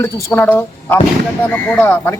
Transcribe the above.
చూసుకున్నాడో ఆ మణికంఠను కూడా.